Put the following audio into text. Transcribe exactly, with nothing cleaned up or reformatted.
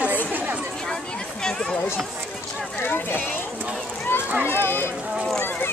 You don't need to stand so close to each other, okay?